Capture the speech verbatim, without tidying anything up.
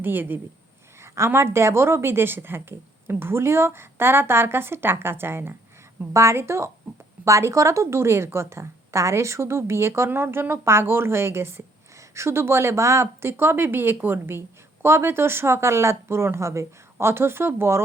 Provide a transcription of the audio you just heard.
দিয়ে দিবে। আমার দেবরও বিদেশে থাকে, ভুলেও তারা তার কাছে টাকা চায় না। বাড়ি তো বাড়ি করা তো দূরের কথা, তারে শুধু বিয়ে করানোর জন্য পাগল হয়ে গেছে। শুধু বলে, বাপ তুই কবে বিয়ে করবি, কবে তোর শখ আহ্লাদ পূরণ হবে। অথচ বড়।